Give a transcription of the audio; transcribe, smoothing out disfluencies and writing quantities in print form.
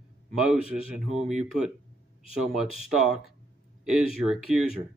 Moses, in whom you put so much stock, is your accuser.